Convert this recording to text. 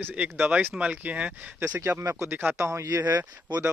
एक दवा इस्तेमाल किए हैं, जैसे कि अब मैं आपको दिखाता हूँ, ये है वो दवा।